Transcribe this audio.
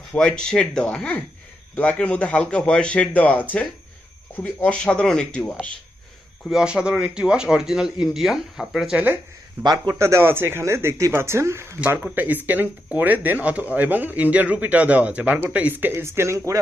White shade দেওয়া, হ্যাঁ, ব্ল্যাকের মধ্যে হালকা হোয়াইট শেড দেওয়া আছে। খুবই অসাধারণ একটি ওয়াশ, খুবই অসাধারণ একটি ওয়াশ, অরিজিনাল ইন্ডিয়ান। আপনারা চাইলে বারকোডটা দেওয়া আছে এখানে, দেখতেই পাচ্ছেন, বারকোডটা স্ক্যানিং করে দেন অথবা এবং ইন্ডিয়ান রুপিটাও দেওয়া আছে। বারকোডটা স্ক্যানিং করে।